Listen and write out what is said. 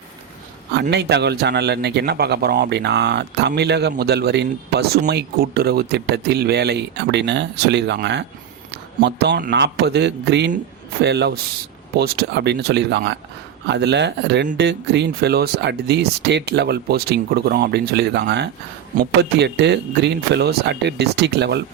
அன்னை தகவல் சேனலில் இன்றைக்கி என்ன பார்க்க போகிறோம் அப்படின்னா, தமிழக முதல்வரின் பசுமை கூட்டுறவு திட்டத்தில் வேலை அப்படின்னு சொல்லியிருக்காங்க. மொத்தம் 40 green fellows post அப்படின்னு சொல்லியிருக்காங்க. அதில் ரெண்டு green fellows at the state level posting கொடுக்குறோம் அப்படின்னு சொல்லியிருக்காங்க. 38 green fellows at district level.